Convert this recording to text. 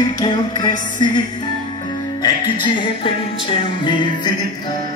Que eu cresci, é que de repente eu me vi.